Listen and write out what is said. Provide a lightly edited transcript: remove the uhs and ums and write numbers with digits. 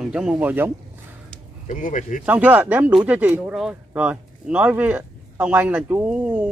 Cháu mua bò giống. Cháu mua về thịt. Xong chưa? Đếm đủ chưa chị? Đủ rồi. Rồi, nói với ông anh là chú.